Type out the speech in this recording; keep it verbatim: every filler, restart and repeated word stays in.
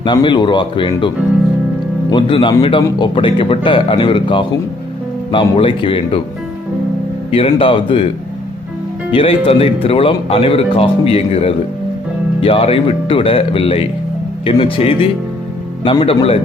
நம்மில் உருவாக்க வேண்டும். ஒன்று, நம்மிடம் ஒப்படைக்கப்பட்ட அனைவருக்காகவும் நாம் உழைக்க வேண்டும். இரண்டாவது, இறை தந்தையின் திருவுளம் அனைவருக்காகவும் இயங்குகிறது, யாரையும் விட்டுவிடவில்லை என்னும் செய்தி நம்மிடமுள்ள.